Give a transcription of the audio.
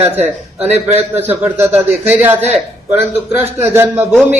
છે અને પ્રયત્નો સફળ થતા દેખાઈ રહ્યા છે, પરંતુ કૃષ્ણ જન્મભૂમિ.